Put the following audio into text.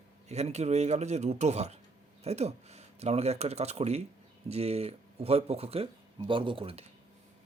এখানে কি রয়ে গেল যে রুট ওভার, তাই তো? তাহলে আমরা একটা কাজ করি যে উভয় পক্ষকে বর্গ করে দিই।